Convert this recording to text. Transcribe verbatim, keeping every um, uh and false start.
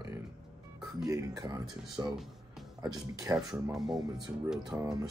And creating content. So I just be capturing my moments in real time.